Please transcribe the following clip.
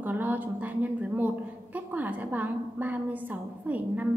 Clo chúng ta nhân với 1, kết quả sẽ bằng 36,5.